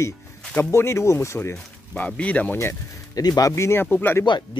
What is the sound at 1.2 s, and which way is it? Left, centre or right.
Speech, left.